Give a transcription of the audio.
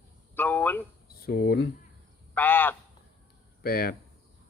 0 0 8 8